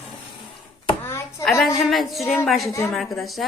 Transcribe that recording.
Ay, ben hemen süremi başlatıyorum arkadaşlar.